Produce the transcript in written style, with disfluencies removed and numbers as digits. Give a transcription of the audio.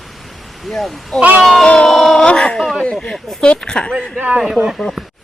เยี่ยม โอ้ สุดค่ะ ไม่ได้เว้ย